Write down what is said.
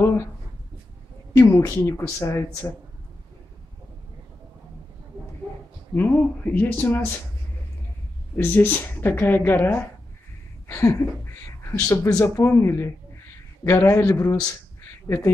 И мухи не кусаются. Ну, есть у нас здесь такая гора, чтобы вы запомнили, гора Эльбрус. Это